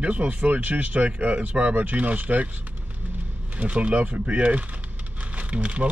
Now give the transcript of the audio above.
This one's Philly cheesesteak, inspired by Geno's Steaks in Philadelphia, PA. You want to smell